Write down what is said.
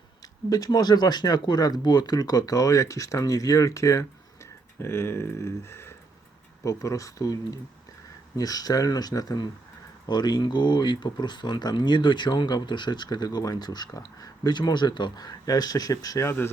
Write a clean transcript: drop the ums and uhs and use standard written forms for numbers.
Być może właśnie akurat było tylko to, jakieś tam niewielkie po prostu nieszczelność na tym o-ringu i po prostu on tam nie dociągał troszeczkę tego łańcuszka. Być może to. Ja jeszcze się przejadę.